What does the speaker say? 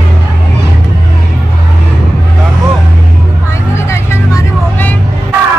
Finally दर्शन हमारे हो गए।